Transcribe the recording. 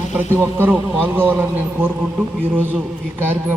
ప్రతి ఒక్కరూ పాల్గొవాలని నేను కోరుకుంటూ ఈరోజు ఈ కార్యక్రమం.